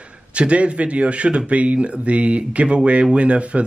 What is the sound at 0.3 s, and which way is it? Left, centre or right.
Speech, right.